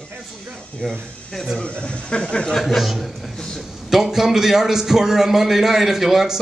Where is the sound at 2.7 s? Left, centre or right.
Centre.